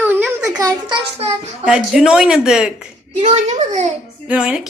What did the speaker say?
Oynamadık arkadaşlar. Ya dün oynadık. Dün oynamadık. Dün oynadık.